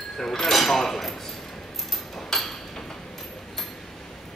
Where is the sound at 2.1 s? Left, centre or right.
Centre.